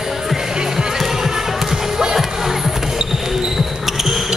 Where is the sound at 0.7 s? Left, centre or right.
Centre.